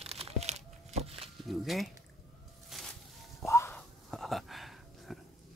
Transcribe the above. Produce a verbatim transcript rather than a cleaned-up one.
You okay? Wow.